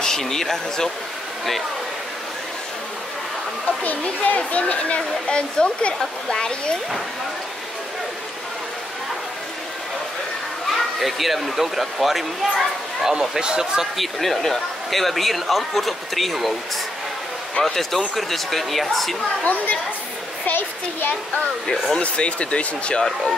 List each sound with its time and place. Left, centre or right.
0.0 s speech: centre
3.6 s speech: left; by 6.8 s centre
10.7 s speech: centre
13.4 s speech: centre
13.9 s a man's voice: centre
17.6 s a man's voice: centre
19.4 s speech: left
20.4 s a child's voice: left
22.0 s speech: left